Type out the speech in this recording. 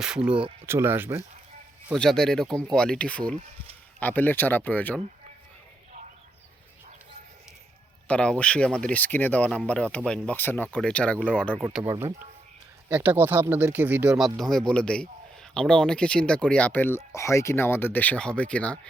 ফুলও চলে আসবে। তো যাদের এরকম কোয়ালিটি ফুল আপেলের চারা প্রয়োজন, তারা অবশ্যই আমাদের স্ক্রিনে দেওয়া নাম্বারে অথবা ইনবক্সে নক করে চারাগুলোর অর্ডার করতে পারবেন। একটা কথা আপনাদেরকে ভিডিওর মাধ্যমে বলে দেই, আমরা অনেকে চিন্তা করি আপেল হয় কিনা, আমাদের দেশে হবে কিনা।